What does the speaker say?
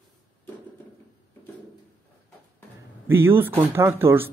We use contactors